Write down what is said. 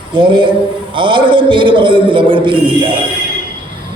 ഞാൻ ആരുടെയും പേര് പറയുന്നില്ല, പേടിപ്പിക്കുന്നില്ല.